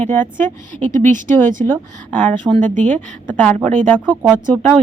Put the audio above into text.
হেঁটে যাচ্ছে, একটু বৃষ্টি হয়েছিল আর সন্ধ্যের দিকে। তো তারপরে এই দেখো কচ্ছপটাও।